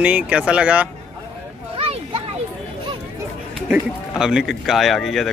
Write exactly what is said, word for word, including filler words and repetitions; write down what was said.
नहीं कैसा लगा? आपने गाय आ गई है।